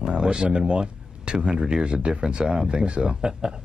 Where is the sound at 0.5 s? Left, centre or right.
Right.